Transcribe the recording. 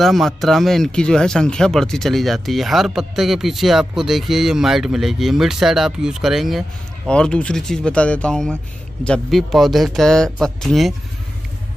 मात्रा में इनकी जो है संख्या बढ़ती चली जाती है। हर पत्ते के पीछे आपको देखिए ये माइट मिलेगी। ये मिड साइड आप यूज़ करेंगे। और दूसरी चीज़ बता देता हूँ मैं, जब भी पौधे के पत्तियाँ।